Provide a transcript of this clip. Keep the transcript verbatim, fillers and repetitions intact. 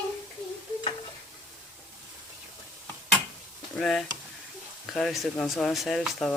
Ve karıştırdıktan sonra servis tabağı.